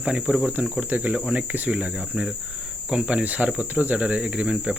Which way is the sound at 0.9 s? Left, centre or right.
Right.